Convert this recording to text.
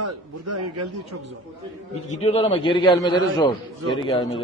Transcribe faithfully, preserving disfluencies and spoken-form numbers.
Burada geldiği çok zor. Gidiyorlar ama geri gelmeleri zor. Geri gelmeleri.